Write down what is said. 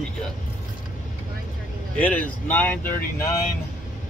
You got? 9:39. It is 9:39.